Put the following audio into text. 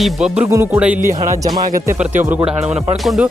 ಒಬ್ರಿಗೂ ಕೂಡ ಇಲ್ಲಿ ಹಣ ಜಮಾ ಆಗುತ್ತೆ. ಪ್ರತಿಯೊಬ್ಬರು ಕೂಡ ಹಣವನ್ನು ಪಡ್ಕೊಂಡು.